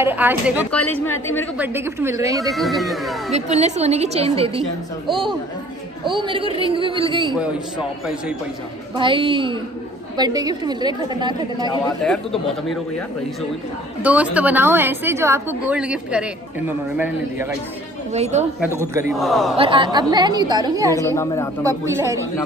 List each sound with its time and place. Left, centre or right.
0.0 s a woman's voice: centre
1.6 s a woman's voice: centre
3.3 s a woman's voice: centre
6.0 s a woman's voice: centre
8.9 s a woman's voice: centre
12.0 s a woman's voice: centre
14.0 s a woman's voice: centre
18.1 s a woman's voice: centre
18.6 s a woman's voice: centre
19.5 s a woman's voice: centre
20.9 s a woman's voice: centre
21.6 s a woman's voice: centre